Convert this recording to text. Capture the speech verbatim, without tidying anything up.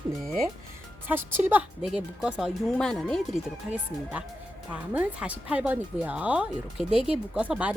네. 사십칠 번 네 개 묶어서 육만 원에 드리도록 하겠습니다. 다음은 사십팔 번이고요. 이렇게 네 개 묶어서 만